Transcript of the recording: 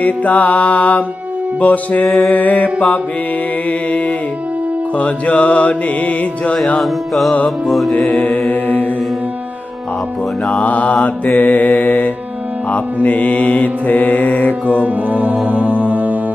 তাম বসে পাবে খোঁজনি জয়ন্তপুরে, আপনাতে আপনি থেকো।